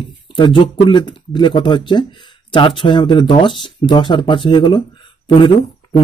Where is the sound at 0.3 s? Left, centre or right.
Left.